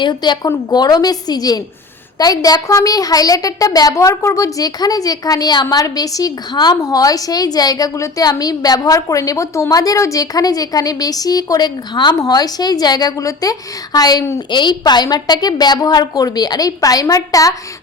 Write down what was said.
যেহেতু এখন গরমের সিজন, তাই দেখো আমি এই হাইলাইটারটা ব্যবহার করব যেখানে যেখানে আমার বেশি ঘাম হয় সেই জায়গাগুলোতে আমি ব্যবহার করে নেব। তোমাদেরও যেখানে যেখানে বেশি করে ঘাম হয় সেই জায়গাগুলোতে এই প্রাইমারটাকে ব্যবহার করবে। আর এই প্রাইমারটা